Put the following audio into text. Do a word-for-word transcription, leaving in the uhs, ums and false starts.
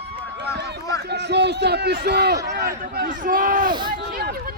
Пішов, Остап, пішов! Пішов!